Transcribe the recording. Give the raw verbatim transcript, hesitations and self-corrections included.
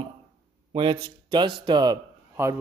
When it does the hardware.